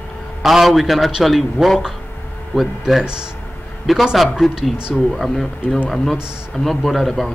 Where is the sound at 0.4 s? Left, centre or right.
Centre.